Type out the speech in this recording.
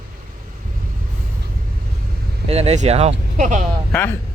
เฮ็ดจังได๋เสียเฮา ฮะ